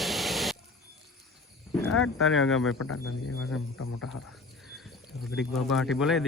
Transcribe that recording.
તારે આગળ ભાઈ ફટાકડા એવા છે મોટા મોટા હારા. ઘડીક બાબા હાટી બોલાવી.